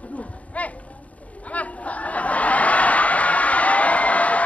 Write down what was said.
Apa?